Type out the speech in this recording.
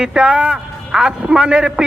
পিতা আসমানের।